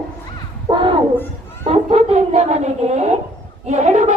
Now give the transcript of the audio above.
ಉಪ್ಪು ತಿಂದ ಮನೆಗೆ ಎರಡು.